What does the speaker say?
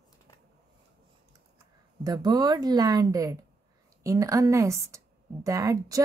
The bird landed in a nest that